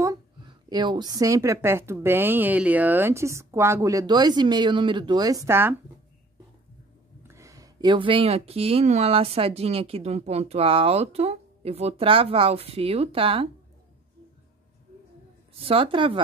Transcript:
Eu sempre aperto bem ele antes, com a agulha 2,5, número 2, tá? Eu venho aqui numa laçadinha aqui de um ponto alto, eu vou travar o fio, tá? Só travar.